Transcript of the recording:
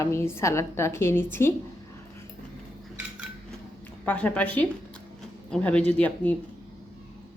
আমি সালাডটা খেয়ে নিচ্ছি। পাশাপাশি ওভাবে যদি আপনি।